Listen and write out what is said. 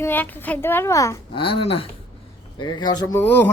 তুমি একা খাইতে পারবা? আরে না, একা খাওয়া সম্ভব? ও।